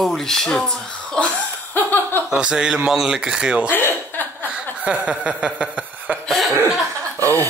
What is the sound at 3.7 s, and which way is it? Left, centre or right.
Chuckle, left.